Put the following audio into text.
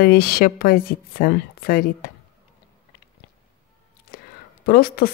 Зловещая позиция царит. Просто.